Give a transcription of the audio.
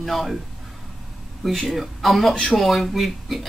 No. We should, I'm not sure if we.